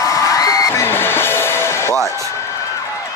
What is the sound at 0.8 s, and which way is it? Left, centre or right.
Music, left.